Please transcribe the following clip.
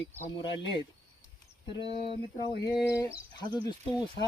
फार्मवर आले आहेत. तर मित्रांनो, हा जो दिसतो ऊस हा.